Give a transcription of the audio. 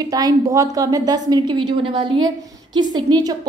Time बहुत कम है, 10 minute की वीडियो होने वाली है कि सिग्नेचर।